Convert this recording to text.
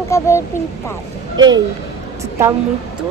Cabelo pintado. Ei, tu tá muito.